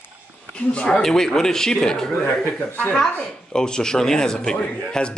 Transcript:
Hey, wait, what did she pick? I really have picked up 6. I haven't. Oh, so Charlene hasn't picked it. Has